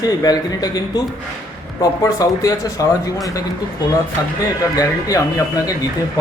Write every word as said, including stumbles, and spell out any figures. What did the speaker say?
এই ব্যালকনিটা কিন্তু প্রপার সাউথে আছে, সারা জীবন এটা কিন্তু খোলা থাকবে, এটার গ্যারেন্টি আমি আপনাকে দিতে।